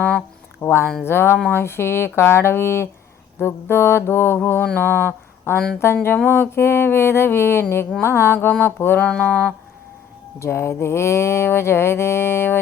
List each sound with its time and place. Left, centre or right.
0.6 s music: left
4.8 s speech: left
5.8 s music: left
9.0 s mantra: centre
10.4 s music: left